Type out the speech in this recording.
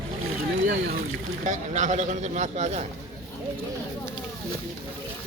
না হলে কোনো মাছ পাওয়া যায়?